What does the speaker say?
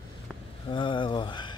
아이고.